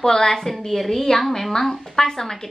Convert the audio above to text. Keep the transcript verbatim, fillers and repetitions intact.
Pola sendiri yang memang pas sama kita.